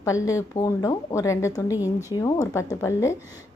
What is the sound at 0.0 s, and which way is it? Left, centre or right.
Speech, centre.